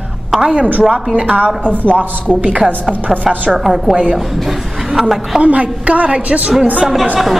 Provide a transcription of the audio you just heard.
I am dropping out of law school because of Professor Arguello. I'm like, oh my God, I just ruined somebody's career.